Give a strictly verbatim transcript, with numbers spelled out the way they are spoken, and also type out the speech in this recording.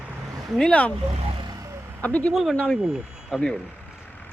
নিলাম। আপনি কি বলবেন না আমি বলবো? আপনি বলুন।